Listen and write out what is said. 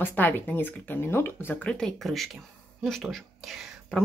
Поставить на несколько минут в закрытой крышке. Ну что же.